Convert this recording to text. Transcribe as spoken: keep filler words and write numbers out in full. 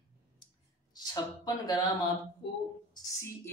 छप्पन ग्राम आपको सी।